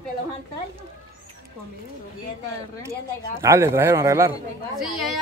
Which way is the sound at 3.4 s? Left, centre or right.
Centre.